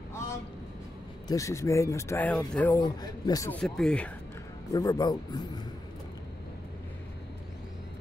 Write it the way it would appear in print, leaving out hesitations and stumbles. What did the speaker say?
This is made in the style of the old Mississippi riverboat.